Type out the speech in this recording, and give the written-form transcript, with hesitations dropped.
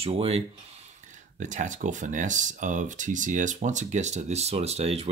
Enjoy the tactical finesse of TCS. Once it gets to this sort of stage